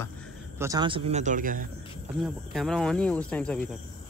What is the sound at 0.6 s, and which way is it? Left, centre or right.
Speech, centre.